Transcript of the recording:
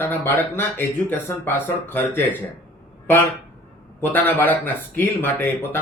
બાળકના એજ્યુકેશન પાછળ ખર્ચે છે, પણ પોતાના બાળકના સ્કિલ માટે, પોતાના